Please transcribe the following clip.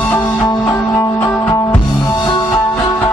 (no speech)